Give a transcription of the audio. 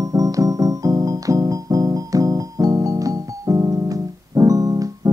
(no speech)